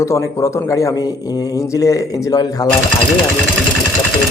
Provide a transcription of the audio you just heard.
অনেক পুরাতন গাড়ি, আমি ইঞ্জিন অয়েল ঢালার আগে আমি ইঞ্জিন স্টার্ট করে।